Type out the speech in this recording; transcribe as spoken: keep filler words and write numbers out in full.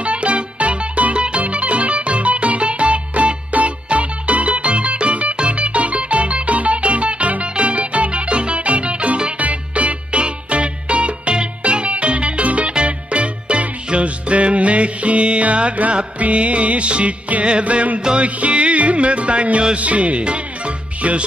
Ποιος δεν έχει αγαπήσει και δεν το έχει μετανιώσει, ποιος